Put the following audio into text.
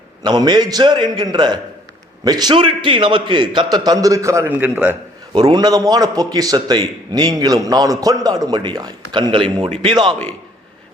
நம்ம மேஜர் என்கின்ற மெச்சூரிட்டி நமக்கு கர்த்தர் தந்திருக்கிறார் என்கின்ற ஒரு உன்னதமான பொக்கிஷத்தை நீங்களும் நானும் கொண்டாடும்படியாய் கண்களை மூடி, பிதாவே.